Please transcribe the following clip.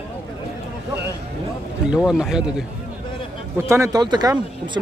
اللي هو الناحية دي. والتاني انت قلت كام؟